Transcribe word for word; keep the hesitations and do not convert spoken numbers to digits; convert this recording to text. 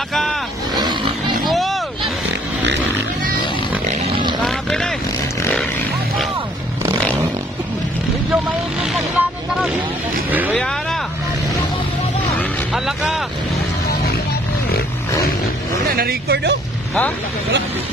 Ka. Wow! Grabe na eh. Medyo mainit na sila ni karon. Kuya na. Alaka. Wala na record oh. Ha?